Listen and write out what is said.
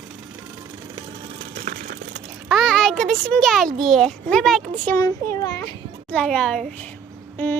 Aa, arkadaşım geldi. Merhaba arkadaşım. Merhaba. Zarar.